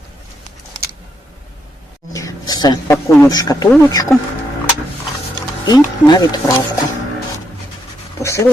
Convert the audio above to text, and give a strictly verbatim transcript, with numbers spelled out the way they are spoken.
Все, пакую в шкатулочку і на відправку. Посилочка.